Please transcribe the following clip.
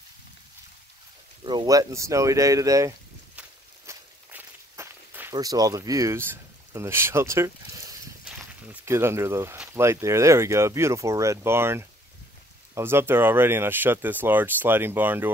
Real wet and snowy day today. First of all, the views from the shelter. Let's get under the light there. There we go. Beautiful red barn. I was up there already and I shut this large sliding barn door.